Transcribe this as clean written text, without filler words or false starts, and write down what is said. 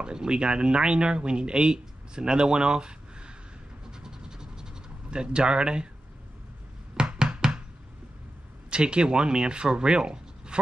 We got a niner. We need 8. It's another one off. The dirty. Ticket one, man, for real.